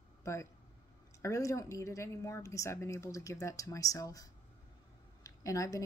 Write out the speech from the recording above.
But I really don't need it anymore because I've been able to give that to myself. And I've been